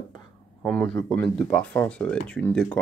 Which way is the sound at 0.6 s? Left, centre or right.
Centre.